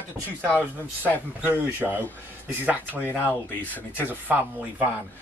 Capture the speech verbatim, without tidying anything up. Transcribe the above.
The two thousand and seven Peugeot, this is actually an Aldi's and it is a family van.